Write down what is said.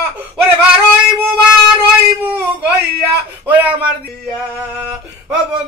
ওরে বারোই মু গইয়া ওই আমার দিয়া ও।